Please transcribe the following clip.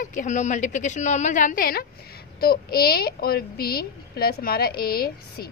कि हम लोग मल्टीप्लिकेशन नॉर्मल जानते हैं ना, तो ए और बी प्लस हमारा ए सी।